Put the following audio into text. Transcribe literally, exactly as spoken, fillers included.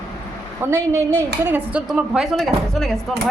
ও নেই নেই নেই, চলে গেছে, চল, তোমার ভয় চলে গেছে, চলে গেছে তোমার ভয়।